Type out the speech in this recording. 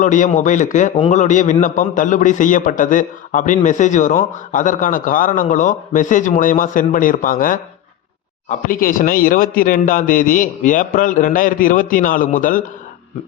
உங்களுடைய மொபைலுக்கு உங்களுடைய விண்ணப்பம் தள்ளுபடி செய்யப்பட்டது அப்படின்னு மெசேஜ் வரும். அதற்கான காரணங்களும் மெசேஜ் மூலயமா சென்ட் பண்ணியிருப்பாங்க. அப்ளிகேஷனை 22ஆம் தேதி ஏப்ரல் 2024 முதல்.